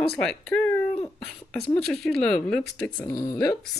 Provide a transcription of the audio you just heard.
I was like, girl, as much as you love lipsticks and lips.